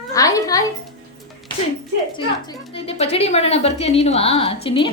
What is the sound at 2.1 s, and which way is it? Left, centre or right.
A woman's voice, left.